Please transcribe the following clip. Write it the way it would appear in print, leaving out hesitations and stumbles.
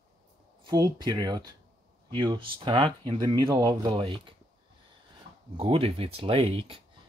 Full period. You stuck in the middle of the lake. Good if it's lake.